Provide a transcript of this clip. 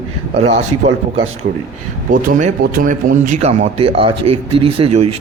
রাশিফল প্রকাশ করি। প্রথমে পঞ্জিকা মতে আজ 31শে জ্যৈষ্ঠ।